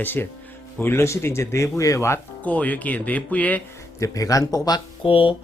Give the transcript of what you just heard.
보일러실이 이제 내부에 왔고, 여기에 내부에 이제 배관 뽑았고,